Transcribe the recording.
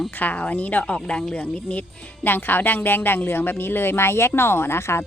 ขาวอันนี้ดอกออกด่างเหลืองนิดๆด่างขาวด่างแดงด่างเหลืองแบบนี้เลยไม้แยกหน่อนะคะ